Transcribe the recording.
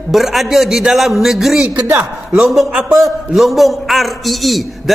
Berada di dalam negeri Kedah. Lombong apa? Lombong REE.